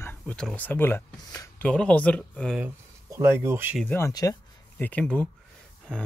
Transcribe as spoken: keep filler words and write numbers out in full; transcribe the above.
O'tirib olsa bo'ladi. To'g'ri, hozir e, qulayga o'xshaydi ancha, lekin bu.